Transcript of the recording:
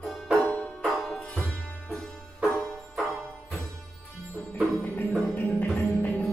(no speech)